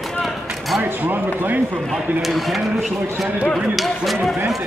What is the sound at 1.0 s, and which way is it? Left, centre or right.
Speech, right.